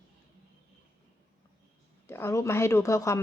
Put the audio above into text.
เดี๋ยวเอารูปมาให้ดูเพื่อความ